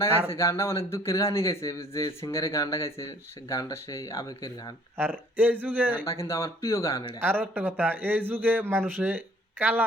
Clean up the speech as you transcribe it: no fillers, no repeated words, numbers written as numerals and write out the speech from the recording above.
গাইছে গানটা অনেক দুঃখের গানই গাইছে, যে সিঙ্গারে গানটা গাইছে সে গানটা সেই আবেগের গান। আর এই যুগে গানটা কিন্তু আমার প্রিয় গান এটা। আরো একটা কথা, এই যুগে মানুষে কালা।